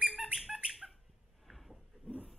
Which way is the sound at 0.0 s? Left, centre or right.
Right.